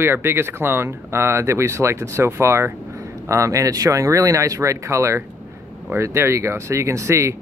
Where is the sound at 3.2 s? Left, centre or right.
Right.